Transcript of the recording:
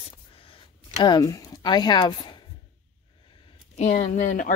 I have, and then our